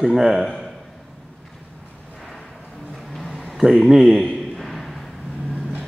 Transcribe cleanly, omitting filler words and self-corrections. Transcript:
Tinge keini.